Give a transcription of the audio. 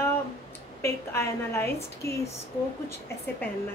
Pick I analyzed कि इसको कुछ ऐसे पहनना।